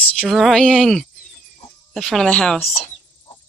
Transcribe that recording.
Destroying the front of the house.